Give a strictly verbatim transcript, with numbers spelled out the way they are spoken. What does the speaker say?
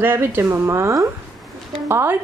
Rabbit है मम्मा। और।